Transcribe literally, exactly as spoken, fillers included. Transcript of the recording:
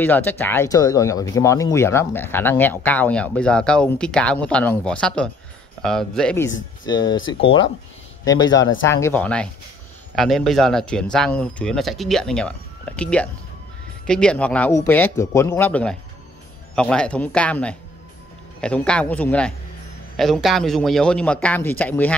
Bây giờ chắc chả ai chơi rồi nhỉ, bởi vì cái món này nguy hiểm lắm mẹ, khả năng nghẹo cao nhỉ. Bây giờ các ông kích cá ông có toàn bằng vỏ sắt rồi, ờ, dễ bị uh, sự cố lắm. Nên bây giờ là sang cái vỏ này, à, nên bây giờ là chuyển sang chủ yếu là chạy kích điện anh em ạ. Kích điện, kích điện hoặc là u pê ét cửa cuốn cũng lắp được này, hoặc là hệ thống cam này, hệ thống cam cũng dùng cái này. Hệ thống cam thì dùng nhiều hơn, nhưng mà cam thì chạy mười hai.